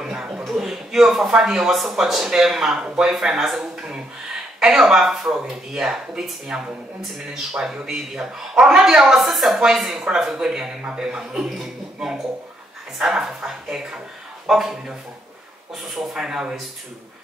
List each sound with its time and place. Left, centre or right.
0.0 s chuckle: centre
0.5 s a man's voice: centre
11.4 s speech: centre
14.5 s speech: centre